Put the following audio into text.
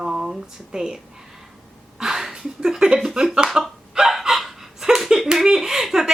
องๆ stage น้องๆสติไม่มี